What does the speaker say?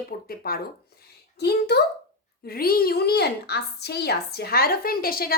পড়তে পারো, কিন্তু রিইউনিয়ন আসছেই আসছে। হায়ারোফেন্ট এসে গেছে।